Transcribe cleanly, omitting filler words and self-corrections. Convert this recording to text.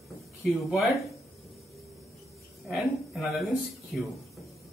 Cuboid and another is cube.